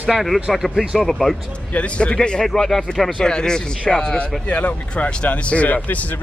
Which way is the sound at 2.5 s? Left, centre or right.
Centre.